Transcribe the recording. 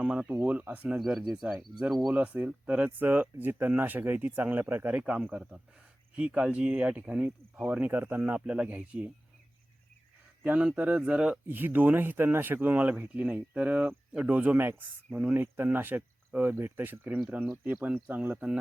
प्रमाणात ओल असणं गरजेचं आहे. जर ओल असेल तरच जे तणनाशक आहे ती चांगल्या प्रकारे काम करतात. ही काळजी या ठिकाणी फवारणी करताना आपल्याला घ्यायची आहे. त्यानंतर जर ही दोनही तणनाशक तुम्हाला भेटली नाही तर डोझोमॅक्स म्हणून एक तणनाशक भेटतं शेतकरी मित्रांनो, ते पण चांगलं तणनाशक.